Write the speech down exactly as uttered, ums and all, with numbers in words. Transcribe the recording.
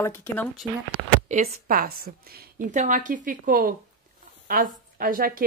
Aqui que não tinha espaço. Então, aqui ficou as, a jaqueta.